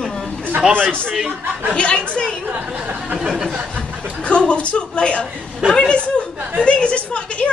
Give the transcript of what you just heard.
I'm 18. You're 18? Cool, we'll talk later. I mean, it's all, the thing is, it's fine. You